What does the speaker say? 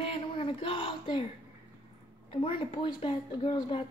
And we're gonna go out there. And we're in the boys' bath, the girls' bathroom.